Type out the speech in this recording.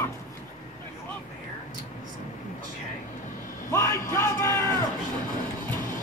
Son of a bitch. Find cover!